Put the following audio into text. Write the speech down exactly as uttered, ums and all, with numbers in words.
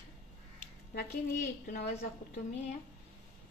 Lakini hii tunaweza kutumia.